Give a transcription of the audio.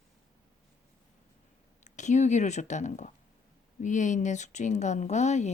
기울기를 줬다는 거. 위에 있는 숙주인간과.